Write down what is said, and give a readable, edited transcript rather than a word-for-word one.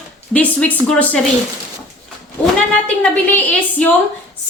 This week's grocery. Una nating nabili is yung